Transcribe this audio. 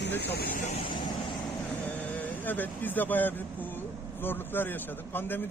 Çalıştım. Evet, biz de bayağı bir bu zorluklar yaşadık. Pandemi.